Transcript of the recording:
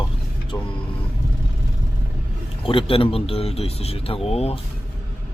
좀 고립되는 분들도 있으실 테고.